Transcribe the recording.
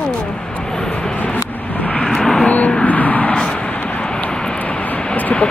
There's people.